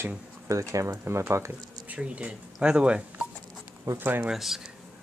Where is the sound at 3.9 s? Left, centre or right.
Right.